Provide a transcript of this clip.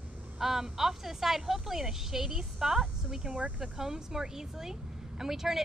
Off to the side, hopefully in a shady spot so we can work the combs more easily. And we turn it